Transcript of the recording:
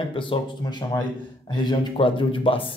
Que o pessoal costuma chamar aí a região de quadril de bacia.